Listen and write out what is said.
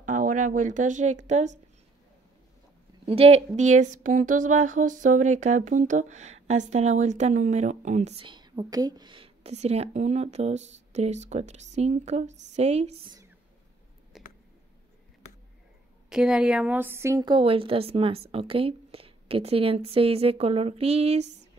Ahora vueltas rectas de 10 puntos bajos sobre cada punto hasta la vuelta número 11, ¿ok? Este sería 1, 2, 3, 4, 5, 6. Quedaríamos 5 vueltas más, ¿ok? Que serían 6 de color gris.